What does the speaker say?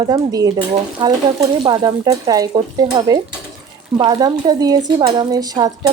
বাদাম দিয়ে দেবো। হালকা করে বাদামটা ফ্রাই করতে হবে। বাদামটা দিয়েছি, বাদামের স্বাদটা।